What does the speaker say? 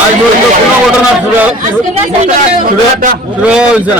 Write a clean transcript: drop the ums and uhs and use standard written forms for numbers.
আজ পর্যন্ত কোনো ঘটনা সুরাহা হয়েছে না।